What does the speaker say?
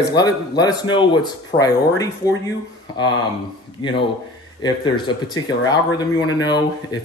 Let us know what's priority for you. You know, if there's a particular algorithm you want to know, if